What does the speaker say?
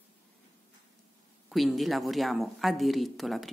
Quindi lavoriamo a diritto la prima.